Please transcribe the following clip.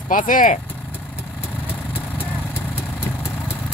Pase.